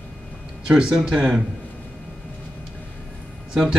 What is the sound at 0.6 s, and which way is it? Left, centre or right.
Speech, centre.